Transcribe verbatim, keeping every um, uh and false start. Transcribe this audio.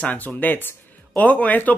Samsung DeX. Ojo con esto.